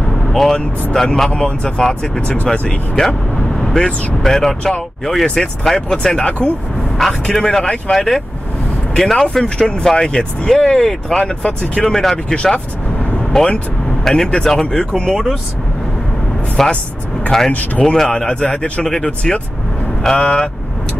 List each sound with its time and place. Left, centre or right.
0.1 s vehicle: centre
0.9 s speech: centre
2.5 s speech: left
3.5 s speech: centre
11.6 s speech: left
11.9 s speech: centre
12.5 s vehicle: left
13.3 s speech: centre
16.6 s speech: centre
17.5 s speech: left
17.8 s speech: centre
18.1 s speech: centre